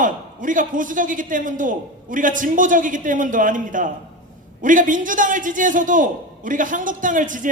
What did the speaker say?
우리가 보수적이기 때문도 우리가 진보적이기 때문도 아닙니다. 우리가 민주당을 지지해서도 우리가 한국당을 지지해.